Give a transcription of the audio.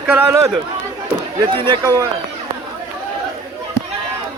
लावलं होतं. ये तीन एक.